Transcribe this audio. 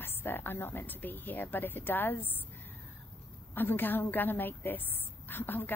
That I'm not meant to be here, but if it does, I'm gonna make this, I'm